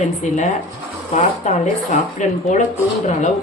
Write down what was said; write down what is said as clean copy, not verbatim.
பார்த்தாலே சாப்பிடணும் போல தூண்டுற அளவுக்கு.